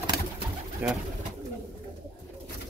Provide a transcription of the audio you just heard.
Gel.